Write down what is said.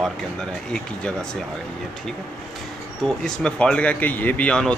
के अंदर है, एक ही जगह से आ रही है, ठीक है। तो इसमें फॉल्ट है कि ये भी ऑन।